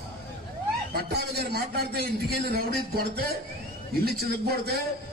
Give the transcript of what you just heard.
పట్టాభి గారు మాట్లాడితే ఇంటికి వెళ్ళి రౌడీ కొడితే, ఇల్లు చితగ్గొడితే.